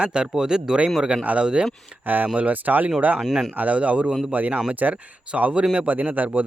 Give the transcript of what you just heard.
தற்போது துரைமுருகன், அதாவது முதல்வர் ஸ்டாலினோட அண்ணன், அதாவது அவர் வந்து பார்த்திங்கன்னா அமைச்சர். ஸோ அவருமே பார்த்திங்கன்னா தற்போது.